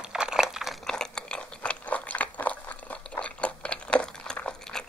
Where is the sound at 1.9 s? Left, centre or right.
Left.